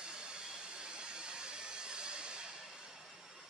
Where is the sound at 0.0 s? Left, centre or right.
Right.